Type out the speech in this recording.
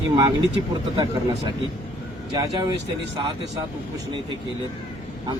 मागणीची पूर्तता करण्यासाठी ज्या ज्या वेळेस त्यांनी 6 ते 7 उपोषण इथे केलेत.